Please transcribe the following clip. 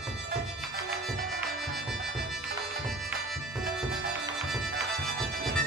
(no speech)